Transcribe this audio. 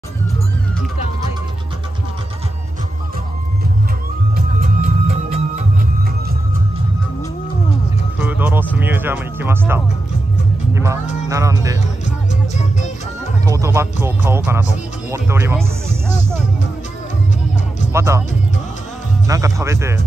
フードロスミュージアムに来ました。今並んでトートバッグを買おうかなと思っております。またなんか食べて。